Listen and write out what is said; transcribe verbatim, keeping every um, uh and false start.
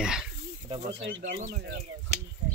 एक डालो ना यार।